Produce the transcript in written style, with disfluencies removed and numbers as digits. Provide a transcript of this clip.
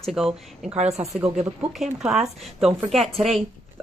To go, and Carlos has to go give a boot camp class. Don't forget today,